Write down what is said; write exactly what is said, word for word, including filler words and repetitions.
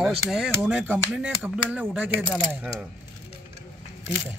होश नहीं, उन्हें कंपनी ने कंपनी वाले ने उठा के डाला है। हाँ। ठीक है।